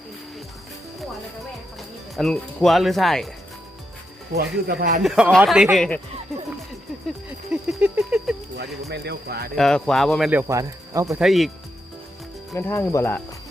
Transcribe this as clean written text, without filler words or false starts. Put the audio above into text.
ขวาแล้วก็แหวกเข้ามานี่ อันขวาหรือซ้าย ขวาคือสะพาน อ๋อตี ขวานี่ผมแม่นเลี้ยวขวาดิ เออขวาบ่แม่นเลี้ยวขวานะเอาไปไทยอีกแม่นทางอยู่บ่ล่ะ